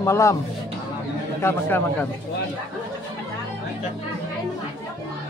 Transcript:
Malam. Makan, makan, makan.